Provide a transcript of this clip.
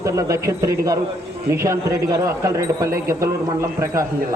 దక్షిత్ రెడ్డి గారు, నిశాంత్ రెడ్డి గారు, అక్కలరెడ్డిపల్లి, గిద్దలూరు మండలం, ప్రకాశం జిల్లా.